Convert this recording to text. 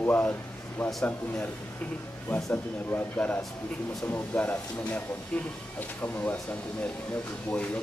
Waa centenaire bi, waa centenaire, waa garage bi fi ma sama garage fi ma nekkoon, ak xam nga waa centenaire bi ñëpp, booy yëpp.